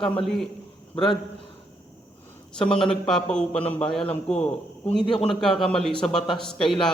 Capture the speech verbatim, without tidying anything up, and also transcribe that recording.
Nagkakamali, Brad, sa mga nagpapaupa ng bahay, alam ko, kung hindi ako nagkakamali sa batas, kailangan.